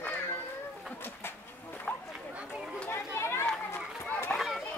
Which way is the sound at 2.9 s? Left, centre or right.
Left.